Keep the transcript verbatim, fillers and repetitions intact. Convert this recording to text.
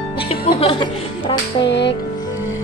Praktek.